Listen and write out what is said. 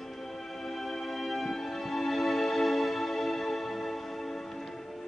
(no speech)